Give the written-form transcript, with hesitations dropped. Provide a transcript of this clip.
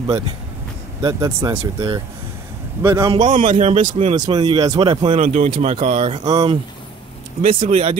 But that's nice right there. But while I'm out here, I'm basically going to explain to you guys what I plan on doing to my car. Basically, I do.